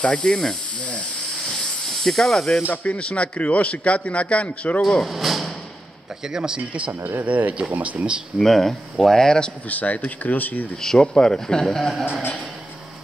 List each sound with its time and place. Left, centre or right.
0.0 s speech: centre
1.9 s speech: centre
2.7 s a man's voice: left
5.0 s speech: centre
6.2 s speech: centre
6.6 s speech: right
6.9 s speech: right
7.2 s speech: right
8.4 s speech: centre
9.7 s speech: left
11.0 s speech: centre